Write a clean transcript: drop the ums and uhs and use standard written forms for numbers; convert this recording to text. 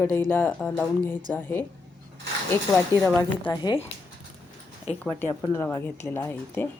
कढईला लावून घ्यायचं आहे. एक वाटी रवा घेत आहे. एक वाटी आपण रवा घेतलेला आहे इथे.